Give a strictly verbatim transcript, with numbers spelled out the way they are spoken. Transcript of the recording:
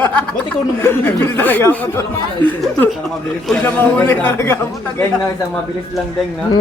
Ba't ikaw naman? Bibili talaga ako doon. Isang mabilis Huwag na mahuli talaga ako. Deng na, isang mabilis lang, Deng na.